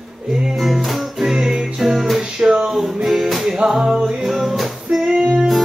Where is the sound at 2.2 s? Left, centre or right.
Centre.